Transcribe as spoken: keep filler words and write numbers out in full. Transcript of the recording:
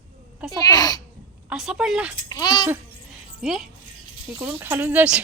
कसा पडला? असा पडला. ये इकडून खालून जाशील.